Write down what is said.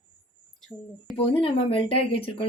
இப்போ வந்து நம்ம மெல்ட் ஆகி வச்சுருக்கோம்.